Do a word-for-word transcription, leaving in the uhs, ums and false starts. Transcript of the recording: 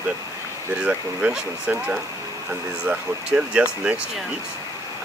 That there is a convention center and there's a hotel just next Yeah. to it.